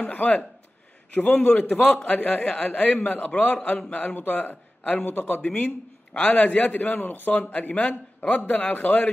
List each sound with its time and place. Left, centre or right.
0.0 s a man's voice: left
1.5 s a man's voice: left
2.4 s a man's voice: centre
2.7 s a man's voice: left